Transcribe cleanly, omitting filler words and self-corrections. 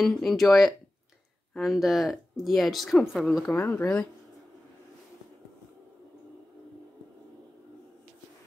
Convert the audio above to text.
Enjoy it. And yeah, just come up for a look around, really.